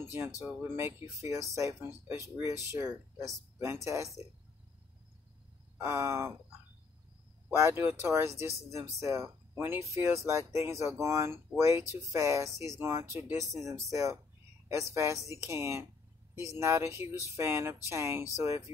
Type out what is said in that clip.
Gentle, will make you feel safe and reassured. That's fantastic. Why do a Taurus distance himself? When he feels like things are going way too fast, he's going to distance himself as fast as he can. He's not a huge fan of change, so if you